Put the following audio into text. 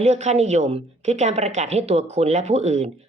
เลือกค่านิยม คือการประกาศให้ตัวคุณและผู้อื่น